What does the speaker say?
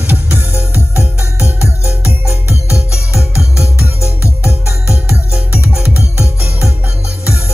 (no speech)